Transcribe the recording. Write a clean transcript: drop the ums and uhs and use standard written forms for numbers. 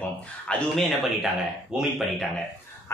அதுவுமே என்ன பண்ணிட்டாங்க, ஒமிட் பண்ணிட்டாங்க.